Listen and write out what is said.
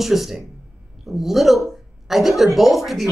Interesting. Little, I think they're both could be.